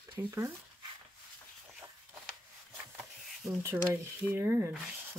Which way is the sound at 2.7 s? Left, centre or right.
Centre.